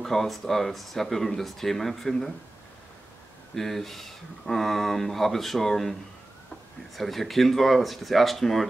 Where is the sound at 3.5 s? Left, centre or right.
Centre.